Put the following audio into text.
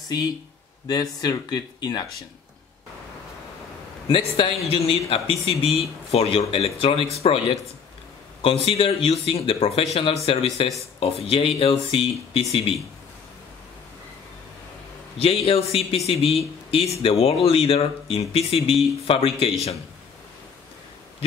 See the circuit in action. Next time you need a PCB for your electronics project, consider using the professional services of JLCPCB. JLCPCB is the world leader in PCB fabrication.